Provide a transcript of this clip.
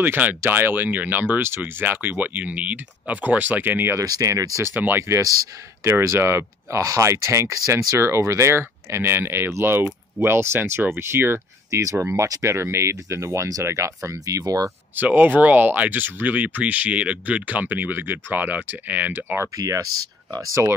Really kind of dial in your numbers to exactly what you need. Of course, like any other standard system like this, there is a high tank sensor over there and then a low well sensor over here. These were much better made than the ones that I got from Vevor. So overall, I just really appreciate a good company with a good product, and RPS Solar.